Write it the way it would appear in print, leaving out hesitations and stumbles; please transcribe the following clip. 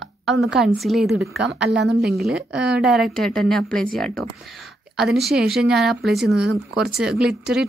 അതൊന്ന് കൺസീൽ ചെയ്തെടുക്കാം, അല്ലാന്നുണ്ടെങ്കിൽ ഡയറക്റ്റായിട്ട് തന്നെ അപ്ലൈ ചെയ്യാം കേട്ടോ. അതിനുശേഷം ഞാൻ അപ്ലൈ ചെയ്യുന്നത് കുറച്ച് ഗ്ലിറ്ററി.